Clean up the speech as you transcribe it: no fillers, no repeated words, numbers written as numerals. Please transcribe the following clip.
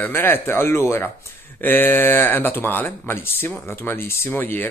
Meret, allora, è andato male, malissimo, è andato malissimo ieri.